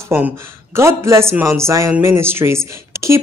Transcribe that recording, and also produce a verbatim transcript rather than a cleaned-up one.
God bless Mount Zion Ministries. Keep